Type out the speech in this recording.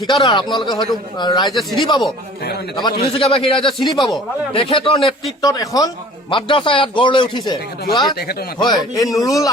ঠিকাদাৰ আপোনালোকে হয়তো ৰাইজে চিনি পাব, আমাৰ তিনিচুকীয়াবাসী ৰাইজে চিনি পাব। তেখেতৰ নেতৃত্বত এখন মাদ্ৰাছা ইয়াত গঢ় লৈ উঠিছে। যোৱা হয় এই নুৰুল।